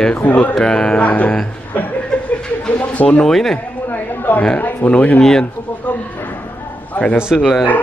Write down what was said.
Khu vực phố nối này. Đấy, phố nối Hưng Yên. Phải thật sự là.